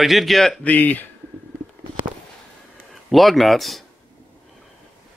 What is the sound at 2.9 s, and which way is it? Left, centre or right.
Speech, centre.